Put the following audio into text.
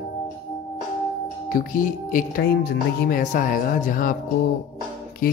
क्योंकि एक टाइम ज़िंदगी में ऐसा आएगा जहाँ आपको कि।